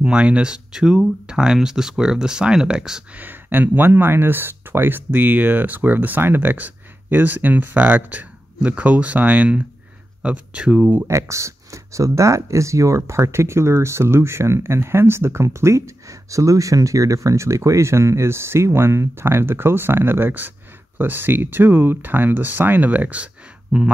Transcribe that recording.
minus 2 times the square of the sine of x. And 1 minus twice the square of the sine of x is in fact the cosine of 2x. So that is your particular solution, and hence the complete solution to your differential equation is c1 times the cosine of x plus c2 times the sine of x.